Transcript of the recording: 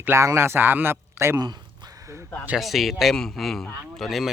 กลางหน้าสามนะครับเต็ม แชสซีเต็ม ตัวนี้ไม่